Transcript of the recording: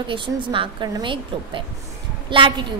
Locations mark करने में एक ग्लोब है। लैटिट्यूड।